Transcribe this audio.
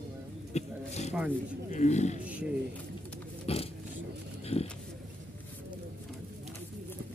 5, 6, 7, 8।